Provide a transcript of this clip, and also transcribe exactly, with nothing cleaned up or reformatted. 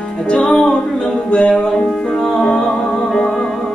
I don't remember where I'm from.